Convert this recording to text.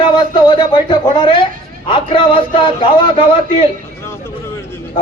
वाजता उद्या बैठक होणार आहे. 11 वाजता गावागावातील.